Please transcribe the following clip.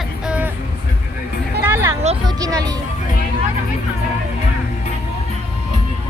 ด้านหลังรถคือกินนารี